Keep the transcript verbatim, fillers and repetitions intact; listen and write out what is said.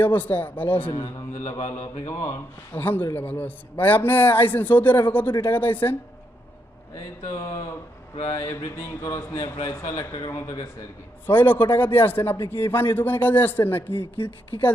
কি অবস্থা, ভালো আছেন? আলহামদুলিল্লাহ ভালো, আপনি কেমন? আলহামদুলিল্লাহ ভালো আছি। ভাই, আপনি আইছেন সৌদি আরবে, কত টাকা আইছেন? এই তো প্রায় এভরিথিং খরচ নিয়ে প্রায় ছয় লাখ টাকার মতো গেছে আর কি। ছয় লক্ষ টাকা দিয়ে আসছেন। আপনি কি এই পানির দোকানে কাজে আসছেন না কি কি কি কাজে?